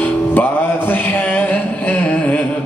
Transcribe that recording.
By the hand.